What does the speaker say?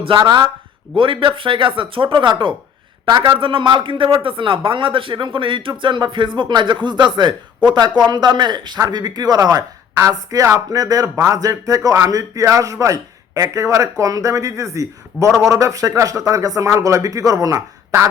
যারা গরিব ব্যবসায়িক আছে, ছোটোখাটো টাকার জন্য মাল কিনতে পারতেছে না, বাংলাদেশে এরকম কোনো ইউটিউব চ্যানেল বা ফেসবুক নাই যে খুঁজতেছে কোথায় কম দামে সার্ভি বিক্রি করা হয়। আজকে আপনাদের বাজেট থেকেও আমি পিয়াস ভাই একেবারে কম দামে দিতেছি। বড় বড় ব্যবসায়িকরা আসলে তাদের কাছে মালগুলো বিক্রি করবো না।